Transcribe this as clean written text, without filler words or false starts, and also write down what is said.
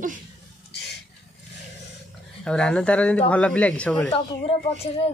ଆଉ ରାନୁ ତାର ଯେମିତି ଭଲ ପିଲା କି ସବୁବେଳେ? ତପୁ ପୁରା ପଛରେ।